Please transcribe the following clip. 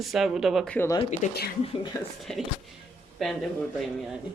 Kızlar burada bakıyorlar. Bir de kendimi göstereyim. Ben de buradayım yani.